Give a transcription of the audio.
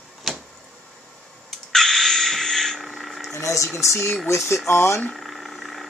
And as you can see, with it on,